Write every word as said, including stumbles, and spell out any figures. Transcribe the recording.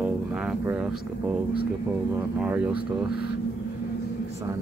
Over Minecraft, skip over, skip over Mario stuff. Sonic.